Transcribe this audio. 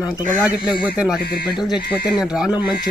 వాకిట్లేకపోతే నాకు ఇద్దరు బిడ్డలు చచ్చిపోతే నేను రానమ్మని.